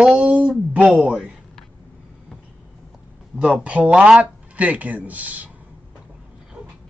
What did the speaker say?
Oh boy. The plot thickens.